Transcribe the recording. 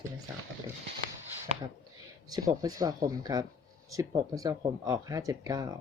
413ครับไปดู นะครับ16พฤษภาคมครับ16พฤษภาคมออก579